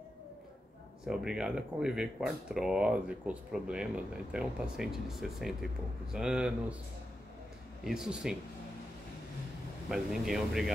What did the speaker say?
Você é obrigado a conviver com a artrose, com os problemas, né? Então é um paciente de 60 e poucos anos, isso sim. Mas ninguém é obrigado.